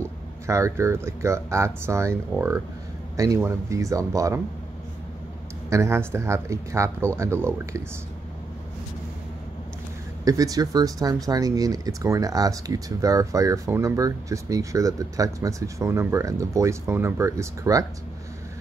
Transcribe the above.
Character like a at sign or any one of these on bottom, and it has to have a capital and a lowercase. If it's your first time signing in, it's going to ask you to verify your phone number. Just make sure that the text message phone number and the voice phone number is correct.